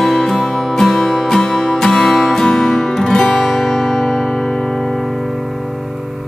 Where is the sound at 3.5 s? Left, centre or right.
Centre.